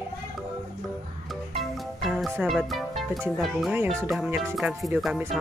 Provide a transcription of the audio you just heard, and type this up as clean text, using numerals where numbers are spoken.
Sahabat pecinta bunga yang sudah menyaksikan video kami.